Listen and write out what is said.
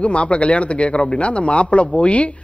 மாப்பிள்ளை கல்யாணத்துக்கு கேட்குறோம் அப்படின்னா அந்த மாப்பிள்ளை போய்